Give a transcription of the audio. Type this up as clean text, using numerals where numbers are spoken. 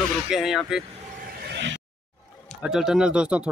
लोग रुके हैं यहाँ पे। अटल टनल दोस्तों।